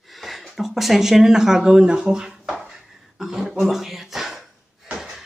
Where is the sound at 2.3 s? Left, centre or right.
Centre.